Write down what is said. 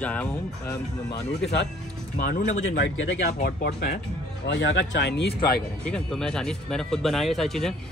आया हूँ मानूर के साथ। मानूर ने मुझे इनवाइट किया था कि आप हॉट पॉट पे हैं और यहाँ का चाइनीज़ ट्राई करें, ठीक है। तो मैं चाइनीज़ मैंने खुद बनाई है सारी चीज़ें।